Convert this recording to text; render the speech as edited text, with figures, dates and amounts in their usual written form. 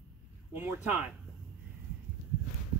One more time.